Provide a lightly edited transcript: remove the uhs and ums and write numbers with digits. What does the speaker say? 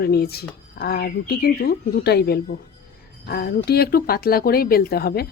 নিয়েছি। আর রুটি কিন্তু দুটাই বেলবো। আর রুটি একটু পাতলা করেই বেলতে হবে।